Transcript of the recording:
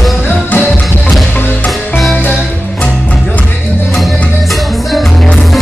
Yo tenía una amiga y besos.